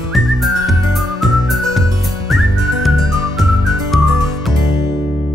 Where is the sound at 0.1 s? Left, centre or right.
Centre.